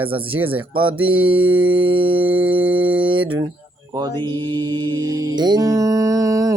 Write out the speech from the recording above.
আছে, ঠিক আছে। কদির। কদির। ইন।